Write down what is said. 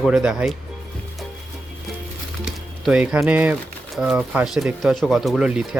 করে দেখাই। তো এখানে ফার্স্টে দেখতে পাচ্ছ কতগুলো লিথে।